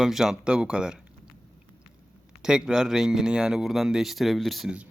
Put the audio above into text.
Jant da bu kadar. Tekrar rengini yani buradan değiştirebilirsiniz.